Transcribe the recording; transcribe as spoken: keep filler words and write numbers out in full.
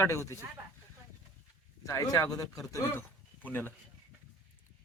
होतीची. जायच्या अगोदर करतो मी तो पुण्याला.